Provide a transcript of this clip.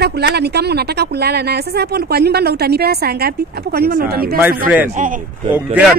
Kulala ni kama unataka kulala nayo. Sasa hapo kwa nyumba ndo utanipea saa ngapi? Hapo kwa nyumba ndo utanipea saa ngapi? My friend, ongea.